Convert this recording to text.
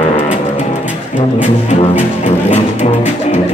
(no speech)